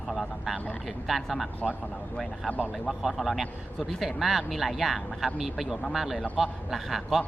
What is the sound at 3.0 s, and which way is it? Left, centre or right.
Speech, centre.